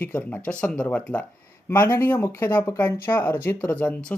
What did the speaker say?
करण्याच्या संदर्भातला. माननीय मुख्याध्यापकांच्या अर्जित रजांचं.